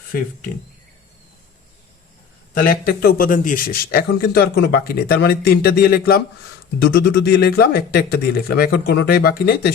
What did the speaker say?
15। তাহলে একটা একটা উপাদান দিয়ে শেষ, এখন কিন্তু আর কোনো বাকি নেই। তার মানে তিনটা দিয়ে লিখলাম, দুটো দুটো দিয়ে লিখলাম, একটা একটা দিয়ে লিখলাম, এখন কোনোটাই বাকি নেই। তাই।